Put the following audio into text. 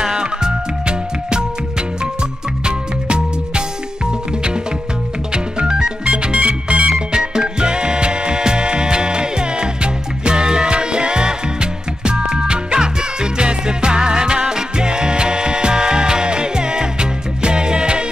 Got to testify now. Yeah, yeah, yeah, yeah.